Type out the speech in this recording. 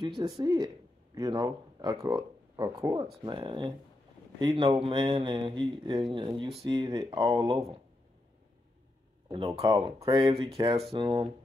You just see it, you know. Of course, man. He know, man, and you see it all over. You know, call him crazy, cancel him.